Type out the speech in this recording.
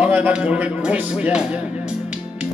Mga nag-request dyan.